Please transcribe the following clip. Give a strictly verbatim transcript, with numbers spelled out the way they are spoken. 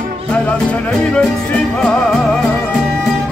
La edad se le vino encima.